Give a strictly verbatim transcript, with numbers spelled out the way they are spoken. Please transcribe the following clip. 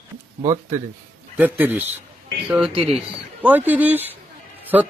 বত্রিশ, তেত্রিশ, চৌত্রিশ, পঁয়ত্রিশ।